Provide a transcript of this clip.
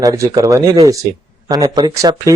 અરજી કરવાની રહેશે અને પરીક્ષા ફી.